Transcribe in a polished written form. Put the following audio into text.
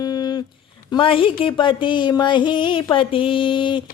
మహికి పతి మహీపతి.